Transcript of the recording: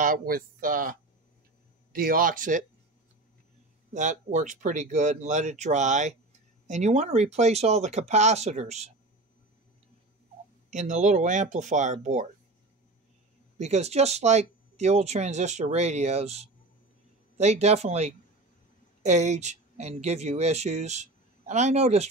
With deoxit. That works pretty good, and let it dry. And you want to replace all the capacitors in the little amplifier board, because just like the old transistor radios, they definitely age and give you issues. And I noticed